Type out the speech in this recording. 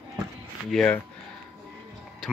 Yeah.